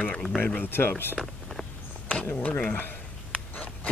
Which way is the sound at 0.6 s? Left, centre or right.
Left.